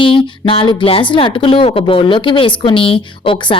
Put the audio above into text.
4 గ్లాసుల అటుకులు ఒక బౌల్లోకి వేసుకుని ఒకసారి